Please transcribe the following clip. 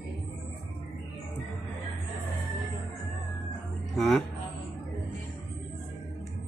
Ha?